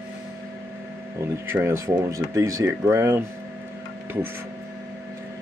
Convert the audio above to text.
On these transformers, if these hit ground, poof.